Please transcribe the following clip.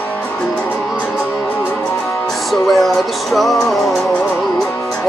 So where are the strong?